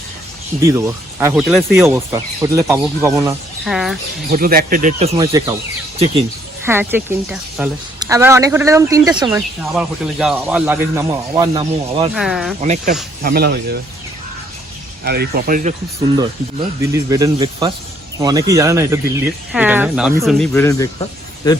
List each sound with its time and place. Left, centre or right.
1.2 s speech: centre
4.3 s speech: right
6.7 s speech: centre
12.1 s speech: centre
12.5 s speech: centre
15.0 s speech: right
16.1 s speech: centre